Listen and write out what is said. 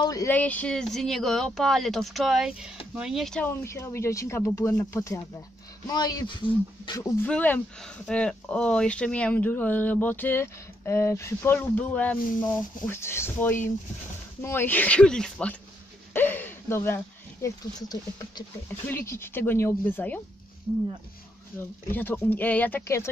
Leje się z niego ropa, ale to wczoraj. No i nie chciało mi się robić odcinka, bo byłem na potrawę. No i byłem, o, jeszcze miałem dużo roboty, przy polu byłem, no, swoim, no i królik spadł. Dobra, jak tu, co to, poczekaj, a króliki ci tego nie obgryzają? Nie. Dobra, ja takie coś.